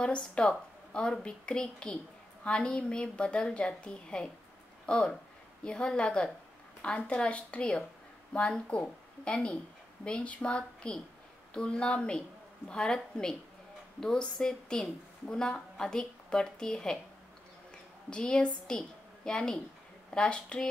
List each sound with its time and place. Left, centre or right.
0.0 s a woman's voice: centre
18.1 s a woman's voice: centre